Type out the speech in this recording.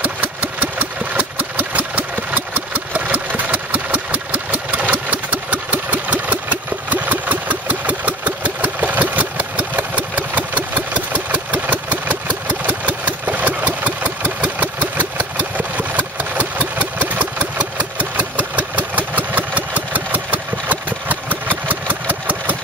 (no speech)